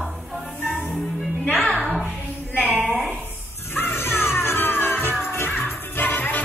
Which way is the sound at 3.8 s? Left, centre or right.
Left.